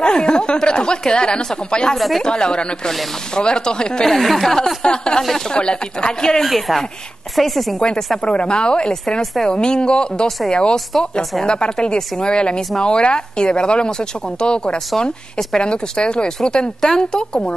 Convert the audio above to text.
Rápido. Pero te puedes quedar, ¿ah? Nos acompañas durante toda la hora, no hay problema. Roberto, espérale en casa, dale chocolatito. ¿A qué hora empieza? 6:50 está programado, el estreno este domingo, 12 de agosto, la segunda parte el 19 a la misma hora, y de verdad lo hemos hecho con todo corazón, esperando que ustedes lo disfruten tanto como